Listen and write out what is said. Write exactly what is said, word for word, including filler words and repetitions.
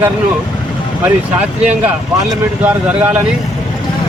మరి శాస్త్రీయంగా పార్లమెంటు ద్వారా జరగాలని.